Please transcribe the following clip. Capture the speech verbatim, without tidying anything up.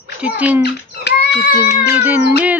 Titin, titin, titin.